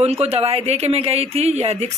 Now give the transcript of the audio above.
उनको दवाई दे के मैं गई थी। यह देख।